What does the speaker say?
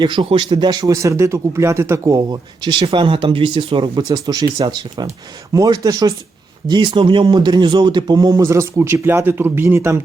Якщо хочете дешево і сердито, купляти такого. Чи Шифенга там 240, бо це 160 Шифенг. Можете щось дійсно в ньому модернізовувати по моєму зразку, чіпляти турбіни там.